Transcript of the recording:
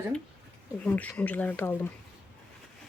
Uzun düşüncelere daldım.